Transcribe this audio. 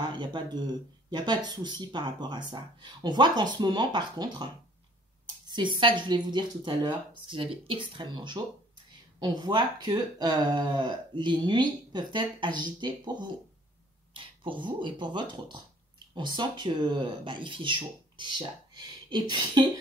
Il n'y a pas de souci par rapport à ça. On voit qu'en ce moment, par contre, c'est ça que je voulais vous dire tout à l'heure, parce que j'avais extrêmement chaud. On voit que les nuits peuvent être agitées pour vous. Pour vous et pour votre autre. On sent que il fait chaud déjà. Et puis,